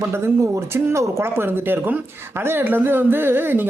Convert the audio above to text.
பண்ணுறதுன்னு ஒரு சின்ன ஒரு குழப்பம் இருந்துகிட்டே இருக்கும். அதே நேரத்தில் வந்து நீங்கள்.